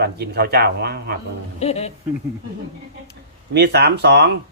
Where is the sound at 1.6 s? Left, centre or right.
Left.